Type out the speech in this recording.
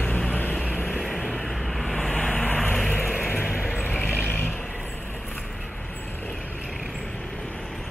(no speech)